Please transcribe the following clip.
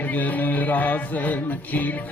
Gün razım kil.